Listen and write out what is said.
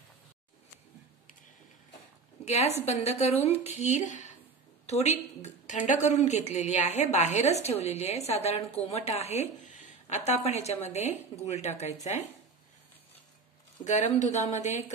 Gas बंद करून खीर थोडी थंड करून घेतलेली आहे, बाहेरच ठेवलेली आहे, साधारण कोमट आहे. आता आपण ह्याच्यामध्ये गूळ टाकायचा आहे. गरम दुधामध्ये.